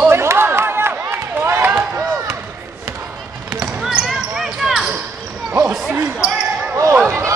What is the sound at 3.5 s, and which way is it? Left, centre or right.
Basketball bounce, centre.